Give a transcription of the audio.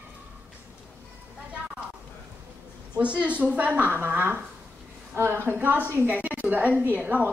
大家好，我是淑芬妈妈，很高兴，感谢主的恩典，让我。